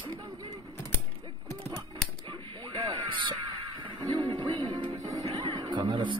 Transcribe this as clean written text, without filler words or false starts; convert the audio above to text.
っしゃ。必ず。